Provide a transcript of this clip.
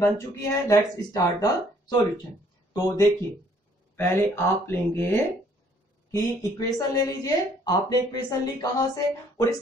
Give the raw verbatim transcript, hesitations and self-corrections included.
बन चुकी है। Let's start the solution. तो देखिए पहले आप लेंगे कि इक्वेशन ले लीजिए, आपने इक्वेशन ली कहां से और इस।